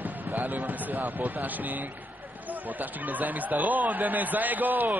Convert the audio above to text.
קהלו עם המסירה, פוטשניק. פוטשניק מזהה מסדרון ומזהה גול!